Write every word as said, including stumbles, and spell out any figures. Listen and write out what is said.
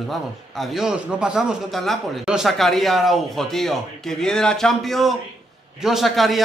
Vamos, adiós, no pasamos contra el Nápoles. Yo sacaría a Araujo, tío, que viene la Champions. Yo sacaría.